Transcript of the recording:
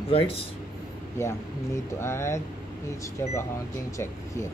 Rights. Yeah, you need to add each job accounting check here.